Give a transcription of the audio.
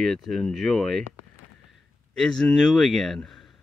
To enjoy is new again.